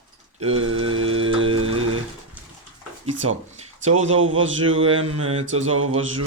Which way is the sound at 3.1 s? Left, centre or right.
Right.